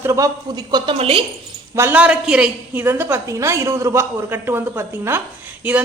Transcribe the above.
ரூபாய். கொத்தமல்லி. வல்லாரக்கீரை இது வந்து பார்த்தீங்கன்னா 20 ரூபாய் ஒரு கட்டு வந்து பார்த்தீங்கன்னா. இது.